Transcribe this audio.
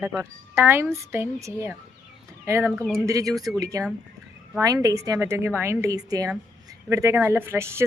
Time spend ചെയ്യാം. അതായത് നമുക്ക് മുന്തിരി ജ്യൂസ് കുടിക്കണം, വൈൻ ടേസ്റ്റ് ചെയ്യാൻ പറ്റുമെങ്കിൽ വൈൻ ടേസ്റ്റ് ചെയ്യണം. ഇവിടത്തേക്ക് നല്ല ഫ്രഷ്.